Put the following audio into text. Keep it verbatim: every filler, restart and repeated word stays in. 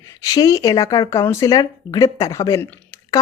সেই এলাকার কাউন্সিলর গ্রেপ্তার হবেন।